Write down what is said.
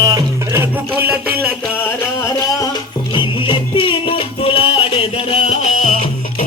రఘుకుల తిలకారారా నిన్నెత్తి ముద్దులాడెదరా.